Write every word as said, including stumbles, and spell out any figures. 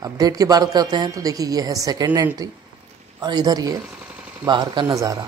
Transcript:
Update की बात करते हैं तो देखिए ये है सेकेंड एंट्री और इधर ये बाहर का नज़ारा।